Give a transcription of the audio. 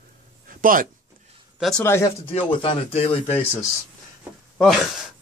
But that's what I have to deal with on a daily basis. Oh.